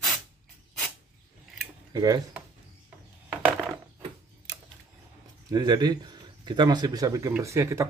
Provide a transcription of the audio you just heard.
Ya guys. Ini jadi kita masih bisa bikin bersih ya, kita